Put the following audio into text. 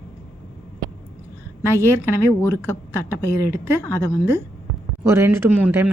நான் ஏற்கனவே 1 கப் தட்டைப்பயிறு எடுத்து அதை வந்து ஒரு 2 to 3 time.